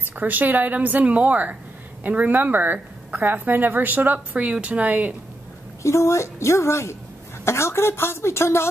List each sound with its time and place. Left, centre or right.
0.2 s a woman's voice: right
5.8 s a woman's voice: left